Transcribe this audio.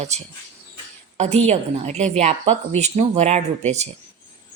છે. અધિયજ્ઞ એટલે વ્યાપક વિષ્ણુ વરાળ રૂપે છે.